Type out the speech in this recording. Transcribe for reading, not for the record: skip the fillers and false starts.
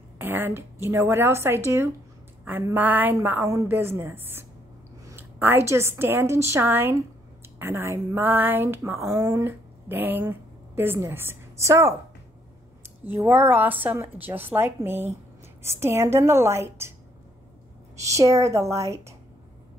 And you know what else I do? I mind my own business. I just stand and shine, and I mind my own dang business. So, you are awesome just like me. Stand in the light. Share the light.